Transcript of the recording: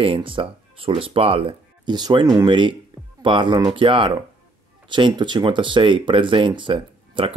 Sulle spalle. I suoi numeri parlano chiaro: 156 presenze tra